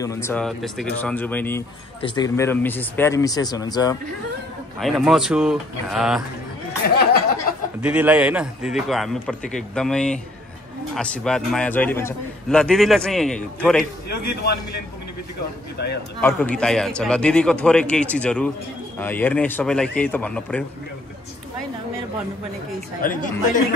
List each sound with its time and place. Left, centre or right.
0.0 s a man's voice: centre
4.7 s a man's voice: centre
6.8 s speech: left
7.8 s a man's voice: centre
14.0 s a man's voice: left
16.2 s a man's voice: centre
23.0 s speech: left